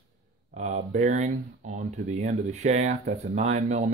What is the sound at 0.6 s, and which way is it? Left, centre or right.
Speech, right.